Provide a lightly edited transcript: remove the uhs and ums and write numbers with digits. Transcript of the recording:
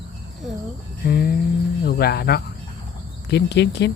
ลูกหลานเนาะ กินกินกิน